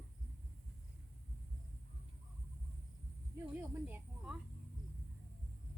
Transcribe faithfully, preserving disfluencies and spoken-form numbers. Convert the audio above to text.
เร็วเร็วมันแดดร้อน